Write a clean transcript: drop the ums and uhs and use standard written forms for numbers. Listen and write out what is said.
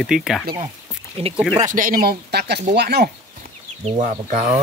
Tika. Doko. Ini kupras da ini mo takas buwa no. Buwa pagkaon.